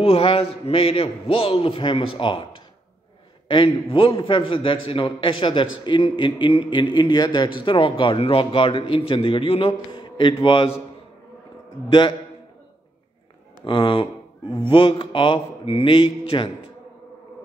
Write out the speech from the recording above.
Who has made a world famous art. And world famous, that's in our Asia, that's in India, that is the rock garden in Chandigarh. You know, it was the work of Nek Chand.